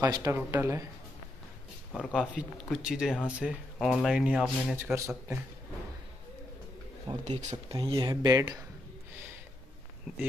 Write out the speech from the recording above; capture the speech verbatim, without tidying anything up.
Five star hotel है और काफ़ी कुछ चीज़ें यहाँ से ऑनलाइन ही आप मैनेज कर सकते हैं। और देख सकते हैं ये है बेड।